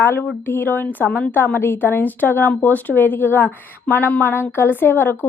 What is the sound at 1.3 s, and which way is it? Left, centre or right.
Speech, left.